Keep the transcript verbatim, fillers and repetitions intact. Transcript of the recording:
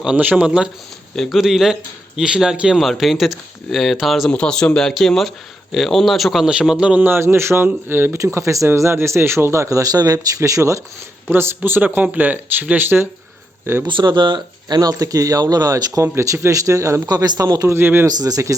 Anlaşamadılar. E, gri ile yeşil erkeğim var. Painted e, tarzı mutasyon bir erkeğim var. E, onlar çok anlaşamadılar. Onun haricinde şu an e, bütün kafeslerimiz neredeyse eş oldu arkadaşlar ve hep çiftleşiyorlar. Burası bu sıra komple çiftleşti. E, bu sırada en alttaki yavrular hariç komple çiftleşti. Yani bu kafes tam oturdu diyebilirim size. sekiz.